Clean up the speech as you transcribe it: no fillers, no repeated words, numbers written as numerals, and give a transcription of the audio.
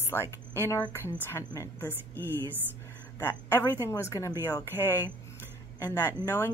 Like inner contentment, this ease that everything was going to be okay, and that knowing